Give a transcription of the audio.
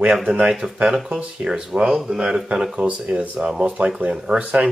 We have the Knight of Pentacles here as well. The Knight of Pentacles is most likely an earth sign.